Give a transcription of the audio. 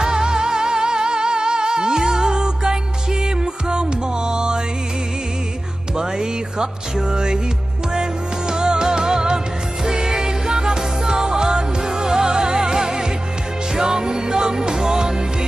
Như cánh chim không mỏi bay khắp trời quê hương, xin khắc sâu ơn người trong tâm hồn.